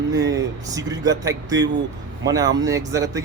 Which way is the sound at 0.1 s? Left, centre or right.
Right.